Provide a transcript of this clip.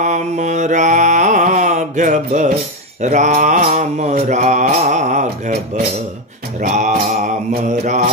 Raghava Ram Raghava Ram.